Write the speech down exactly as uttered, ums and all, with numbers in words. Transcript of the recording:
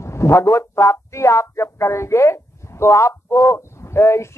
भगवत प्राप्ति आप जब करेंगे तो आपको इसी।